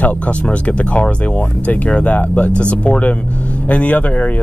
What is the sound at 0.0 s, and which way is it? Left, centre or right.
Speech, left.